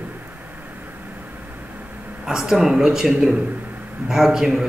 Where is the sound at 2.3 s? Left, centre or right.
Centre.